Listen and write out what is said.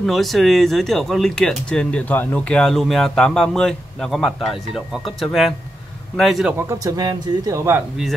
Nối series giới thiệu các linh kiện trên điện thoại Nokia Lumia 830 đang có mặt tại di động cao cấp.vn. Hôm nay di động cao cấp.vn sẽ giới thiệu các bạn video.